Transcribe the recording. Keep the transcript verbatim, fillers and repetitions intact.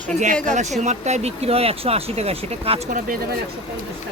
এই যে এক কালার সুমারটায় বিক্রি হয় একশো আশি টাকা, সেটা কাজ করা পেয়ে যাবেন একশো পঞ্চাশ টাকা।